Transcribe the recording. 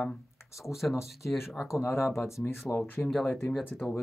Skúsenosť tiež, ako narábať s myslou. Čím ďalej, tým viac si to